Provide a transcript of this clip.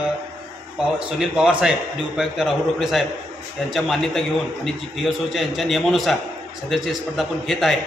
सुनील पवार साहेब आणि उपायुक्त राहुल रोकडे साहेब यांच्या मान्यता घेऊन आणि DSOच्या यांच्या नियमानुसार सदरची स्पर्धा आपण घेत आहे.